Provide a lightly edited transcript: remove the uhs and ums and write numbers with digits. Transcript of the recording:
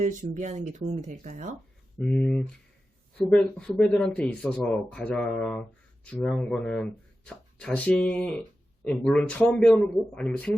준비하는 게 도움이 될까요? 음, 후배들한테 있어서 가장 중요한 거는 자신, 물론 처음 배우는 거 아니면